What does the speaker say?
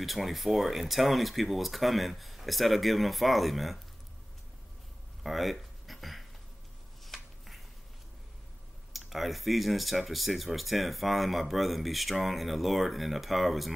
24 and telling these people what's coming instead of giving them folly, man. All right. All right, Ephesians chapter 6, verse 10. Finally, my brethren, be strong in the Lord and in the power of his might.